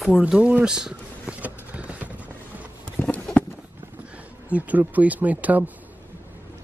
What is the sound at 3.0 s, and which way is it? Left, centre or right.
Clip-clop, centre.